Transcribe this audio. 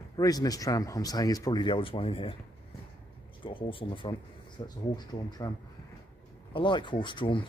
The reason this tram, I'm saying, is probably the oldest one in here. It's got a horse on the front, so it's a horse-drawn tram. I like horse-drawn